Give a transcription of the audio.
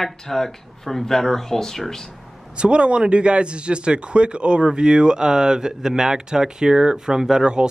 MagTuck from Vedder Holsters. So what I want to do, guys, is just a quick overview of the MagTuck here from Vedder